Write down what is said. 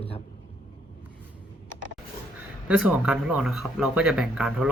ครับ ในส่วนของการทดลองนะครับ เราก็จะแบ่งการทดลอง